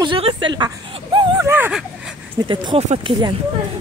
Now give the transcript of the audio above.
Dangereux celle-là. Ouh là. Mais t'es trop forte, Kéliane.